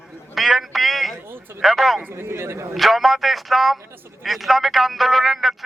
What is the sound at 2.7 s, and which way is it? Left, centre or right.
Speech, centre.